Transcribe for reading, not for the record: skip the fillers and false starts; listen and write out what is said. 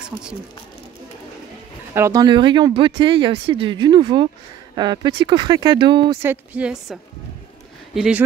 Centimes. Alors dans le rayon beauté, il y a aussi du nouveau. Petit coffret cadeau, 7 pièces. Il est joli.